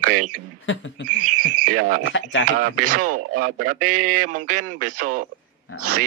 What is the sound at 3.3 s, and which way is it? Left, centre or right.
A man's voice, right.